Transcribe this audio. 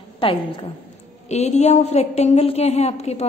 Tile का। Area of rectangle क्या है आपके पास?